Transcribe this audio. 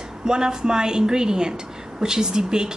One of my ingredient, which is the baking.